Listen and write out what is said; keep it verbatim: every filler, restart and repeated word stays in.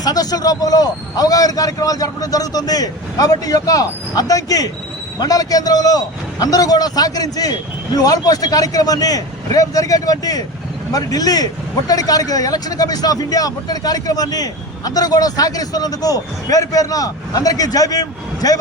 సదస్సుల రూపంలో అవగాహన కార్యక్రమాలు జరపడం జరుగుతుంది. కాబట్టి ఈ యొక్క అద్దంకి మండల కేంద్రంలో అందరూ కూడా సహకరించి ఈ వాల్ పోస్టర్ కార్యక్రమాన్ని, రేపు జరిగేటువంటి మరి ఢిల్లీ ముట్టడి కార్యక్రమం, election commission of India ముట్టడి కార్యక్రమాన్ని అందరూ కూడా సహకరిస్తున్నందుకు పేరు పేరున అందరికీ జై భీమ్, జై.